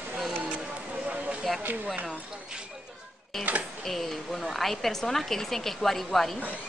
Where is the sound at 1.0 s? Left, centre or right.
Right.